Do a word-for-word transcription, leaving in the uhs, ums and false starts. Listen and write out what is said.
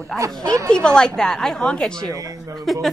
I hate people like that. I honk at you.